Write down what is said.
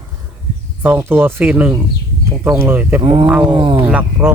สองตัว41ตรงๆเลย แต่ผมเอาหลักร้อย